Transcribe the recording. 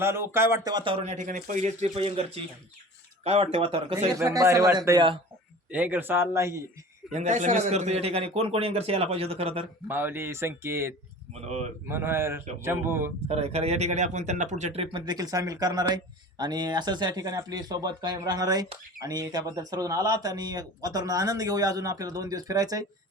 लालू, काय वाटतं वातावरण या ठिकाणी? पहिली ट्रिप यंगरची, काय वाटतंय वातावरण कसं आहे? एकदम भारी वाटतं या. एक साल नाही. यंगर्सला मिस करतो या ठिकाणी. कोण कोण यंगर्स यायला पाहिजे होतं खरं तर? माऊली, संकेत, मनोहर, शंभू. खरं आहे, खरं. या ठिकाणी आपण त्यांना पुढच्या ट्रिपमध्ये देखील सामील करणार आहे आणि असंच या ठिकाणी आपली सोबत कायम राहणार आहे आणि त्याबद्दल सर्वजण आलात आणि वातावरणात आनंद घेऊया. अजून आपल्याला 2 दिवस फिरायचं आहे.